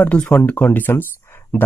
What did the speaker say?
Are those conditions? The